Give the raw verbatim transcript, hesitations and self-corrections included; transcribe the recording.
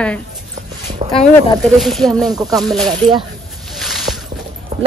काम ही बताते रहे, इसलिए हमने इनको काम में लगा दिया।